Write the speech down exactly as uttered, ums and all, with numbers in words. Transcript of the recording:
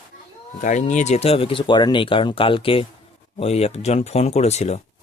গাড়ি নিয়ে যেতে হবে, কিছু করার নেই, কারণ কালকে ওই একজন ফোন করেছিল।